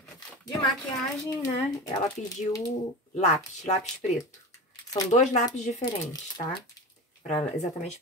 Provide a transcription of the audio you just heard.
De maquiagem, né? Ela pediu lápis, lápis preto. São dois lápis diferentes, tá? Exatamente.